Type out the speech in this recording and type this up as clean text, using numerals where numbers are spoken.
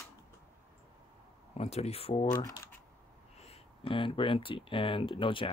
134, and we're empty and no jam.